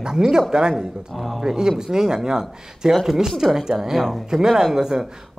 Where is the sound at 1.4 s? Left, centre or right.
Centre.